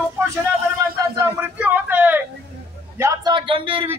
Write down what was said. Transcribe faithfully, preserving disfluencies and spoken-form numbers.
उपोषणादरम्यान त्यांचा मृत्यू होते. याचा गंभीर.